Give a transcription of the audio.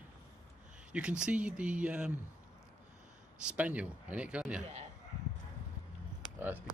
You can see the spaniel in it, can't you? Yeah. That's